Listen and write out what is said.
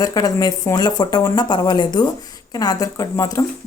Aadhaar card అది మీ ఫోన్లో photo ఉన్నా పర్వాలేదు, కానీ ఆధార్ కార్డు మాత్రం.